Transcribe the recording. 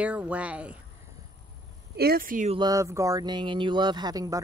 Way. If you love gardening and you love having